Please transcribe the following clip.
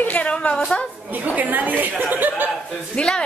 Dijeron, babosos? Dijo que nadie. Di la